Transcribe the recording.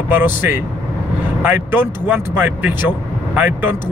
Barrow say, "I don't want my picture. I don't